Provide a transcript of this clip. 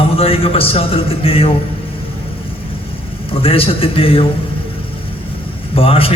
സാമുദായിക പശ്ചാത്തലത്തിന്റെയോ പ്രദേശത്തിന്റെയോ ഭാഷ.